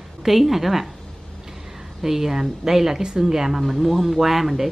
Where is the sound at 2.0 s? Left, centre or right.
Centre.